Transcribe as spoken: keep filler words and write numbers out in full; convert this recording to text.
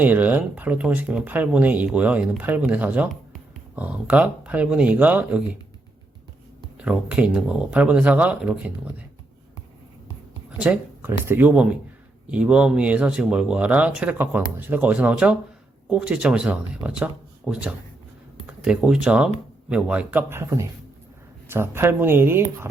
일은 팔로 통일시키면 팔분의 이고요. 얘는 팔분의 사죠. 어, 그러니까 팔분의 이가 여기 이렇게 있는 거고 팔분의 사가 이렇게 있는 거네. 맞지? 그랬을 때 이 범위, 이 범위에서 지금 뭘 구하라? 최대값 구하는 거네. 최대값 어디서 나오죠? 꼭지점에서 나오네. 맞죠? 꼭지점. 그때 꼭지점의 y값 팔분의 일. 자, 팔분의 일이 바로